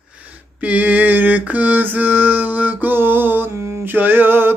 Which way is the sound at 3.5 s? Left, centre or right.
Right.